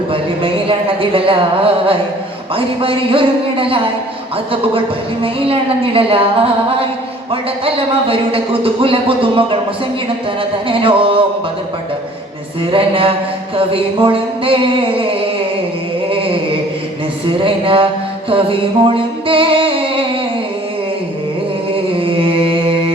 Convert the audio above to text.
വലിമയിലണതിടലായി വരി വരിയൊരുങ്ങിടലായി അതബുകൾ വലിമയിലണന്നിടലായി വടതലം അവരുടെ കുതുകുല പുതുമകൾ മുസങ്ങിടം തന തനനോം ബദർപട നസിറന കവി മൊളിന്തേ, നസിറന കവി മൊളിന്തേ.